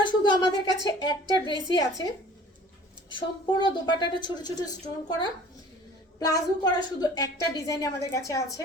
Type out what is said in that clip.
শুধু আমাদের কাছে একটা ড্রেসই আছে, সম্পূর্ণ দোপাট্টাটা ছোট ছোট স্টোন করা, প্লাজো করা, শুধু একটা ডিজাইন আমাদের কাছে আছে।